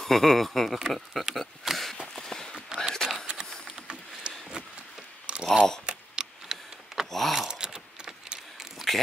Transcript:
Alter. Wow. Wow. Okay.